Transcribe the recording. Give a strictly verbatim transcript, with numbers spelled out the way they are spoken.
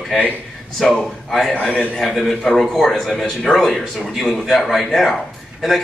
Okay? So I, I have them in federal court, as I mentioned earlier, so we're dealing with that right now. And that